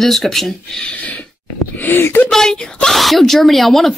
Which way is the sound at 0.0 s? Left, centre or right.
Centre.